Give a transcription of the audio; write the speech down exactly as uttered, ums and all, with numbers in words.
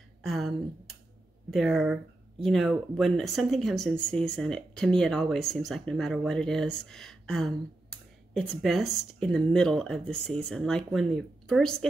Um, they're, you know, when something comes in season, it, to me it always seems like no matter what it is, um, it's best in the middle of the season. Like when you first get